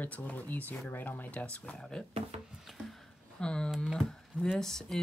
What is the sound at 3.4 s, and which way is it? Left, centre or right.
Speech, centre.